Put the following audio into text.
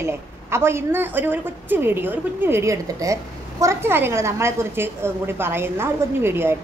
അല്ലേ? അപ്പോൾ ഇന്ന് ഒരു കൊച്ചു വീഡിയോ, ഒരു കുഞ്ഞു വീഡിയോ എടുത്തിട്ട് കുറച്ച് കാര്യങ്ങൾ നമ്മളെക്കുറിച്ച് കൂടി പറയുന്ന ഒരു കുഞ്ഞു വീഡിയോ ആയിട്ട്.